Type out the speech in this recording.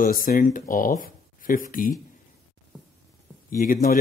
Percent of 50, ये कितना हो जाएगा?